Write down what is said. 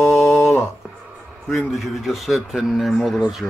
15-17 in modulazione.